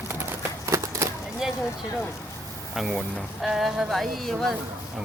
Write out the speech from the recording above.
年轻气盛。องุ่นเนาะ 还万一我。